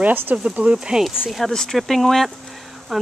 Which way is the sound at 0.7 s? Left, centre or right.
Centre.